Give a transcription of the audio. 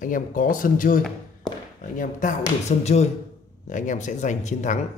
Anh em có sân chơi, anh em tạo được sân chơi, anh em sẽ giành chiến thắng.